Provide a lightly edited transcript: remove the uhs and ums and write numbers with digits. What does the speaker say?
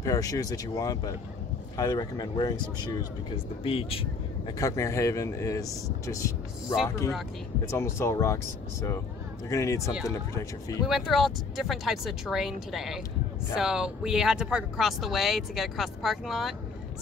Pair of shoes that you want, but highly recommend wearing some shoes because the beach at Cuckmere Haven is just rocky. Super rocky. It's almost all rocks, so you're gonna need something to protect your feet. We went through all different types of terrain today. So we had to park across the way to get across the parking lot.